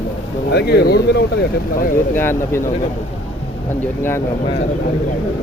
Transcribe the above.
అది రోడ్డు మీద ఉంటుంది కదా టెంపుల్. เขาหยุดงานนะพี่น้องเนาะ วันหยุดงานก็มา